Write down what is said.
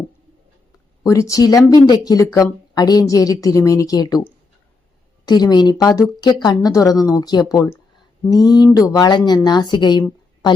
ഒരു ചിലമ്പിന്റെ കിലുക്കം അടിയഞ്ചേരി തിരുമേനി കേട്ടു. തിരുമേനി പതുക്കെ കണ്ണു തുറന്നു നോക്കിയപ്പോൾ നീണ്ടു വളഞ്ഞ നാസികയും.